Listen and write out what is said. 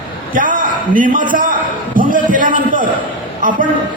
त्या नियमाचा भंग केल्यानंतर आपण.